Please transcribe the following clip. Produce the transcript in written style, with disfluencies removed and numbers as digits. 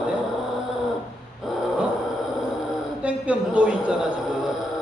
돼? 어? 땡볕 무더위 있잖아 지금.